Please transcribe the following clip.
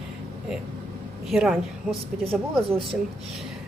Герань, господи, забула зовсім.